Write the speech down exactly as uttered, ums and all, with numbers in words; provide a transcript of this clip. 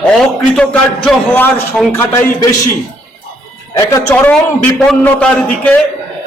অকৃতকার্য হওয়ার সংখ্যাটাই বেশি। একটা চরম বিপন্নতার দিকে।